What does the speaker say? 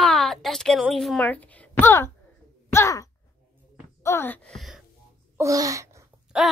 Ah, that's gonna leave a mark. Ah, ah, ah, ah.